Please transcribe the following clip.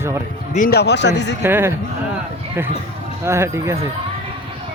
সবারে। দিনটা ভরসা দিছে কি? হ্যাঁ, ঠিক আছে।